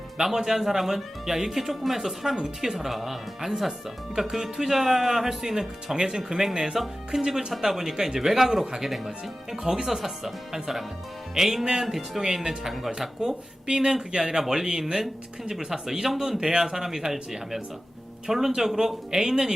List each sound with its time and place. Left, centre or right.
0.4 s speech: centre
11.3 s speech: centre
12.9 s speech: right
16.6 s speech: centre